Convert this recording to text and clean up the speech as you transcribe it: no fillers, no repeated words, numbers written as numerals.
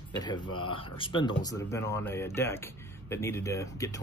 that have, or spindles that have been on a deck that needed to get torn.